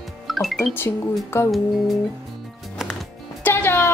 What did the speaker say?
어떤 친구일까요? 짜잔!